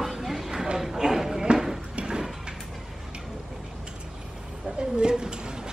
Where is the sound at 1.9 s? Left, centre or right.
Right.